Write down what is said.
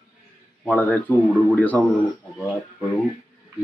വളരെ ചൂട് കൂടിയ സമയമാണ്. അപ്പോൾ എപ്പോഴും.